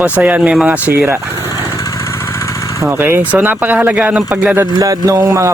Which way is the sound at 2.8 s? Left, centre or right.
Right.